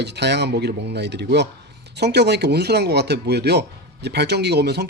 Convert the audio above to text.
이제 다양한 먹이를 먹는 아이들이고요. 성격은 이렇게 온순한 것 같아 보여도요. 이제 발정기가 오면